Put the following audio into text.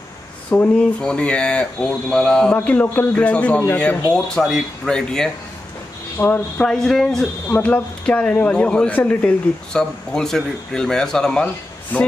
सोनी। सोनी है और तुम्हारा बाकी लोकल ब्रांड भी मिल जाते हैं, बहुत सारी वैरायटी है। और प्राइस रेंज मतलब क्या रहने वाली है होलसेल रिटेल की? सब होलसेल रिटेल में है सारा माल।